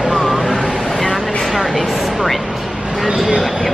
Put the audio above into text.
Mom, and I'm gonna start a sprint. I think I'm